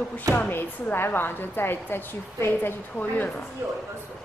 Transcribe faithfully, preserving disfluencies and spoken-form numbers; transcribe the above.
就不需要每一次来往就再再去飞再去托运了。自己有一个所。